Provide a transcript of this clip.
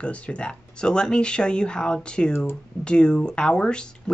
Goes through that. So let me show you how to do hours.